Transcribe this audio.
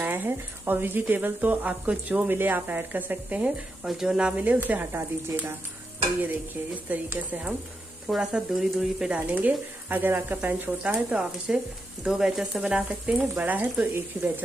है और वेजिटेबल तो आपको जो मिले आप ऐड कर सकते हैं और जो ना मिले उसे हटा दीजिएगा। तो ये देखिए इस तरीके से हम थोड़ा सा दूरी दूरी पे डालेंगे। अगर आपका पैन छोटा है तो आप इसे 2 बैचेस में बना सकते हैं, बड़ा है तो एक ही बैच।